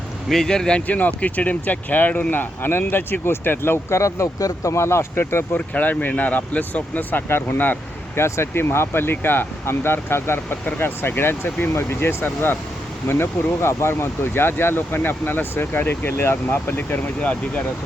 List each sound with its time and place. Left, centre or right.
0.3 s speech: centre
0.9 s speech: left
5.5 s speech: left
8.1 s speech: left; by 17.6 s centre